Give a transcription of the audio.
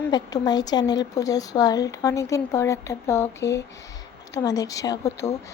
Back to my channel Puja's world. অনেকদিন পর একটা ব্লগে তোমাদের স্বাগত।